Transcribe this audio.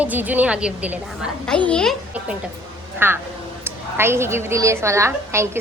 जिजूनी हा गिफ्ट दिलेला आहे आम्हाला. ताई ये एक मिनटं. हां ताई, ही गिफ्ट दिली आहेस मला, thank you.